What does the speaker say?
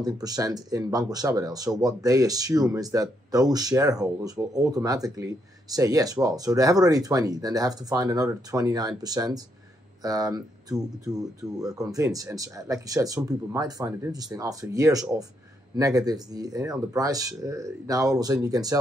Percent in Banco Sabadell. So what they assume is that those shareholders will automatically say yes. Well, so they have already 20, then they have to find another 29% to convince. And so, like you said, some people might find it interesting after years of negative on the price. Now all of a sudden you can sell.